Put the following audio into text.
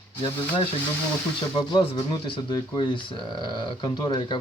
Я би, знаєш, якби було куча бабла, звернутися до якоїсь контори, яка